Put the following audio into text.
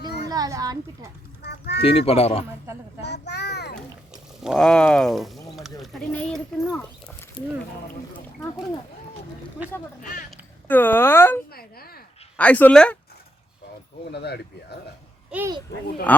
உள்ள அனுப்பிட்டேன். தீனி பண்டாரம். வாவ். அப்படி நெய் இருக்குன்னு. ஆ, கொடுங்க, முழுசா போட்டுருங்க. ஹாய் சொல்லு. தூங்கினா அடிப்பியா? ஏய்.